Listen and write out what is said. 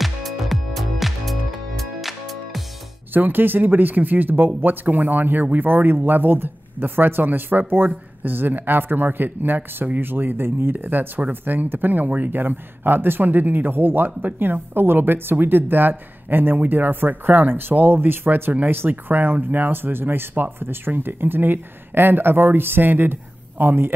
So in case anybody's confused about what's going on here, we've already leveled the frets on this fretboard. This is an aftermarket neck, so usually they need that sort of thing, depending on where you get them. This one didn't need a whole lot, but you know, a little bit. So we did that, and then we did our fret crowning. So all of these frets are nicely crowned now, so there's a nice spot for the string to intonate. And I've already sanded on the